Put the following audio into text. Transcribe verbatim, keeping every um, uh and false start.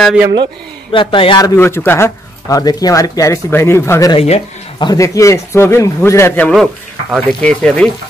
अभी हम लोग पूरा तैयार भी हो चुका है। और देखिए हमारी प्यारी सी बहनी भी भाग रही है। और देखिए सोयाबीन भूज रहे थे हम लोग। और देखिए इसे अभी।